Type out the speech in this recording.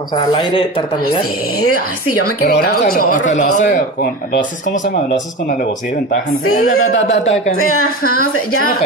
O sea, al aire tartamudear. Sí, ay, sí, yo me Pero ahora equivocaba un chorro. Hasta lo haces, ¿cómo se llama? Lo haces con alevosía y ventaja, ¿no? Sí. Sí, ajá, o sea, ya.